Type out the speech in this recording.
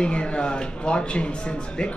In blockchain since Bitcoin.